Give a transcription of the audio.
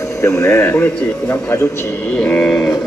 때문에. 통했지. 그냥 봐줬지.